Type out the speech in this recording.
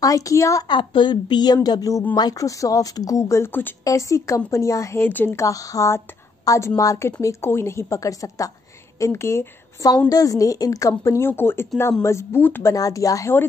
IKEA, Apple, BMW, Microsoft, Google कुछ ऐसी कंपनियां हैं जिनका हाथ आज मार्केट में कोई नहीं पकड़ सकता। इनके फाउंडर्स ने इन कंपनियों को इतना मजबूत बना दिया है और।